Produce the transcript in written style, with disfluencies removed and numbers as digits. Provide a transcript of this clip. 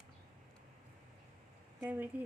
ด้วยวิธี